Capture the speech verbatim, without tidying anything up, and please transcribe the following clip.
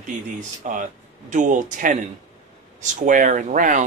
Be these uh, dual tenon, square and round.